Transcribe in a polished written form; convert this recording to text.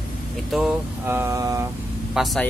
Itu pas saya.